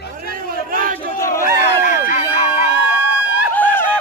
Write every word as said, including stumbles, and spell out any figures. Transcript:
¡Arriba el rancho, chaval!